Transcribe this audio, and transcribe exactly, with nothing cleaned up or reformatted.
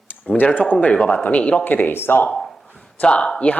문제를 조금 더 읽어봤더니 이렇게 돼 있어. 자, 이